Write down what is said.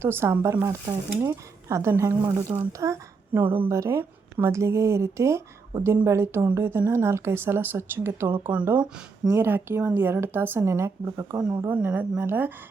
ಸಾಂಬಾರು ಮಾಡ್ತಾಯಿದ್ದೀನಿ. ಅದನ್ನು ಹೆಂಗೆ ಮಾಡೋದು ಅಂತ ನೋಡೋಂಬರ್ರಿ. ಮೊದಲಿಗೆ ಈ ರೀತಿ ಉದ್ದಿನ ಬೇಳೆ ತೊಗೊಂಡು ಇದನ್ನು 4-5 ಸಲ ಸ್ವಚ್ಛಂಗೆ ತೊಳ್ಕೊಂಡು ನೀರು ಹಾಕಿ ಒಂದು 2 ತಾಸು ನೆನೆಯಕ್ಕೆ ಬಿಡಬೇಕು. ನೋಡು, ನೆನೆದ ಮೇಲೆ.